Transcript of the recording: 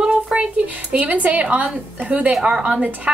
Little Frankie. They even say it on who they are on the tag.